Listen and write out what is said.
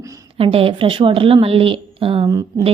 అంటే ఫ్రెష్ వాటర్లో మళ్ళీ.